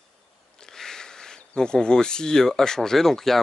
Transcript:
Donc on voit aussi à changer. Donc il y a un